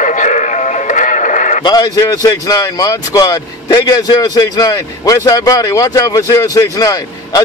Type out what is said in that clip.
Bye 069, Mod Squad. Take that 069. West Side Body, watch out for 069. I